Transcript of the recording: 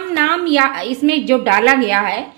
नाम या इसमें जो डाला गया है।